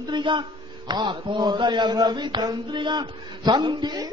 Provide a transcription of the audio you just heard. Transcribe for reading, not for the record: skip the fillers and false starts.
Atmodaya Ravi Chandrika Sandhi.